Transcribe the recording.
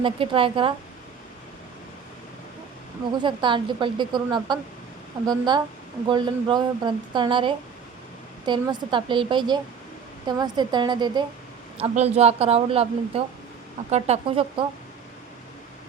नक्की ट्राय करा. बघू शकता, आलटी पलटी करून आपण दोनदा गोल्डन ब्राऊन होईपर्यंत तळणार आहे. तेल मस्त तापलेलं पाहिजे, तेव्हाच ते तळण्यात येते. आपल्याला जो आकार आवडला आपण तो आकार टाकू शकतो.